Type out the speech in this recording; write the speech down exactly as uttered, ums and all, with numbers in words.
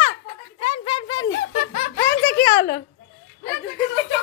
Fan fan fan fan से की होलो?